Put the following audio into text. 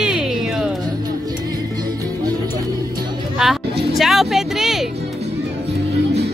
Ah, tchau, Pedrinho!